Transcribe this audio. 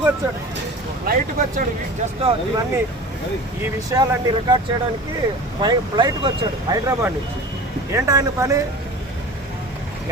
వచ్చాడు, ఫ్లైట్కి వచ్చాడు. జస్ట్ ఇవన్నీ ఈ విషయాలన్నీ రికార్డ్ చేయడానికి ఫ్లైట్కి వచ్చాడు హైదరాబాద్ నుంచి. ఏంటి ఆయన పని?